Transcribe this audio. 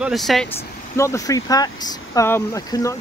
Got the sets, not the 3 packs. I could not